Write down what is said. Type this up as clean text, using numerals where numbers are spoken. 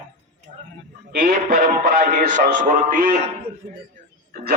ही परंपरा, ही संस्कृती.